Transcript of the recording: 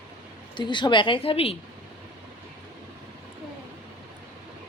তুই কি সব একাই খাবি?